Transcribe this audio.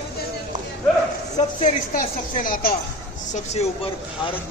सबसे रिश्ता, सबसे नाता, सबसे ऊपर भारत।